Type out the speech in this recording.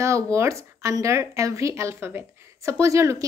The words under every alphabet. Suppose you're looking